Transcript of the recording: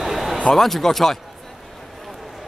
台灣全國賽。